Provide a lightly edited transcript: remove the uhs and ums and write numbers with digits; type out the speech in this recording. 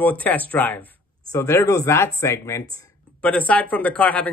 Test drive. So there goes that segment. But aside from the car having